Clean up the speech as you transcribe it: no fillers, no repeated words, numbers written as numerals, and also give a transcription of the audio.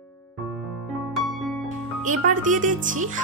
এবার দিয়ে দিচ্ছি।